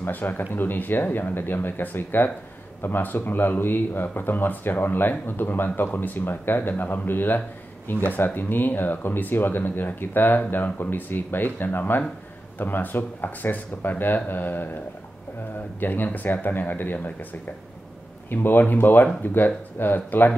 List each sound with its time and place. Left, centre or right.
0.0 s speech: left
15.8 s speech: left
18.3 s speech: left